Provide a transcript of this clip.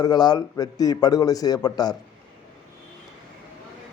வெட்டி படுகொலை செய்யப்பட்டார்.